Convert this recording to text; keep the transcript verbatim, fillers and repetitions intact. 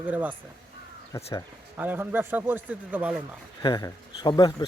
করে বাঁচে। আচ্ছা। আর এখন ব্যবসার পরিস্থিতি তো ভালো না। হ্যাঁ হ্যাঁ, সব।